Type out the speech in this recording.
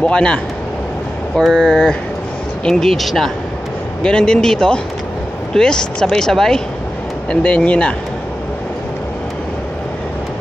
Buka na or engage na. Ganon din dito. Twist, sabay-sabay. And then yun na.